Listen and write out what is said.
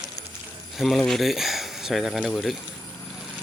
നമ്മളെ വീട്, സൈതാഖാന്റെ വീട്.